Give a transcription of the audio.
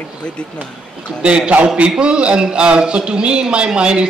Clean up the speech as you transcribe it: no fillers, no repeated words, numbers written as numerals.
They crowd people, and so to me, in my mind, it's